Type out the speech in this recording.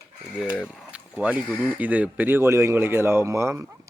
இது கோழி குஞ்சு, இது பெரிய கோழி வாங்கி வளர்க்கிறது லாபமா?